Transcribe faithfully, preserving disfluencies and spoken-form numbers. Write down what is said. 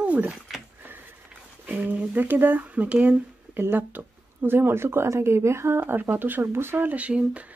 وده. ده كده مكان اللابتوب، وزي ما قلت لكم أنا جايباها أربعتاشر بوصه علشان.